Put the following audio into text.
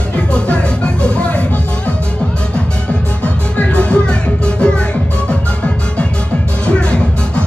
Keep on time, make or break. Make or break, break. Track.